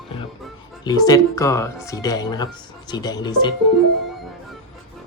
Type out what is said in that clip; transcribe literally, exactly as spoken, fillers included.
นะครับ reset ก็สีแดงนะครับ สีแดง reset.